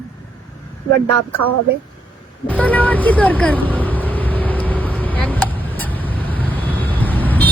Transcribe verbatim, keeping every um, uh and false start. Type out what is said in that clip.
এবার ডাব খাওয়া হবে। তো নেওয়ার কি দরকার?